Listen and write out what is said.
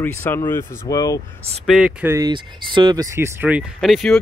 Sunroof as well, spare keys, service history, and if you were